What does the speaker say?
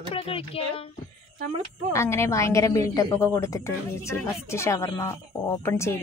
അങ്ങനെ ഭയങ്കര ബിൽഡപ്പ് ഒക്കെ കൊടുത്തിട്ട് ചേച്ചി ഫസ്റ്റ് ഷവർമ ഓപ്പൺ ചെയ്തു.